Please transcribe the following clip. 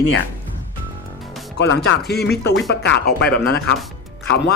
เนี่ย ก็หลังจากที่มิสเตอร์วิทประกาศออกไปแบบนั้นนะครับคำว่า